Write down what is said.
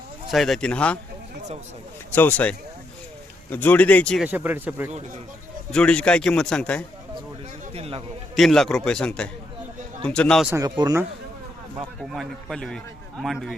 सायदा तीन हा चौसा आहे. जोडी द्यायची का सेपरेट सेपरेट? जोडीची काय किंमत सांगताय? 3 लाख रुपये. 3 लाख रुपये सांगताय. तुमचं नाव सांगा पूर्ण. बापू माणिक पलवे, मांडवी.